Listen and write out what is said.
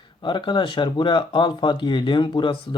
Arkadaşlar buraya alfa diyelim. Burası da